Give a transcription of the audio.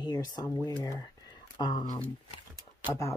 Here somewhere about.